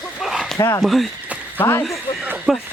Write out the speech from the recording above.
হ্যাঁ। ভাই। ভাই। ভাই।